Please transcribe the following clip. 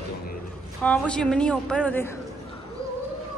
हाँ वो चिमनी है ऊपर, वो देख।